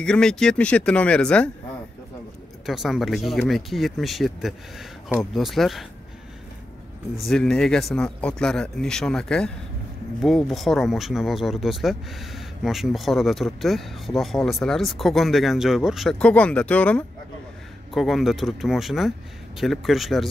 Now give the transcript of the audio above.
22 77 nomeringiz, a? Ha, 91. 91lik 22 77. Xo'p, do'stlar. Zilni egasini otlari Nishon aka. Bu Buxoro mashina bozori, do'stlar. Mashina Buxoroda turibdi. Xudo xohlasalaringiz, Kogon degan joy bor. O'sha Kogonda, to'g'rimi? Kogonda turibdi mashina. Kelib ko'rishlaringiz.